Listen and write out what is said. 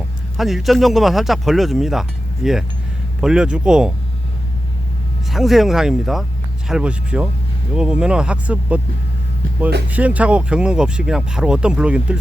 한 1점 정도만 살짝 벌려줍니다. 예, 벌려주고 상세 영상입니다. 잘 보십시오. 이거 보면은 학습 뭐 시행착오 겪는 거 없이 그냥 바로 어떤 블록이든 뜰.